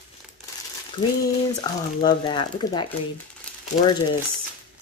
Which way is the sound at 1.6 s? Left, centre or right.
Centre.